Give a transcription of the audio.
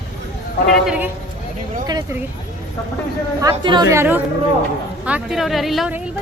ಈ ಕಡೆ ತಿರುಗಿ, ಈ ಕಡೆ ತಿರುಗಿ. ಹಾಕ್ತಿರೋರು ಯಾರು? ಹಾಕ್ತಿರೋರು ಯಾರು? ಇಲ್ಲ ಅವ್ರೆ, ಇಲ್ಲಿ.